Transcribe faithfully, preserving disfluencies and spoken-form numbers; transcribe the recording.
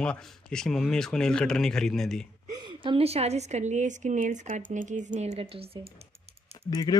इसकी मम्मी इसको nail cutter नहीं खरीदने दी। हमने साजिश कर ली है इसकी नेल्स काटने की इस नेल कटर से। देख रहे।